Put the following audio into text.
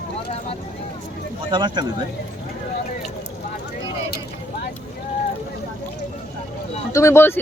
কথা মাছটা ভাই। তুমি বলছি।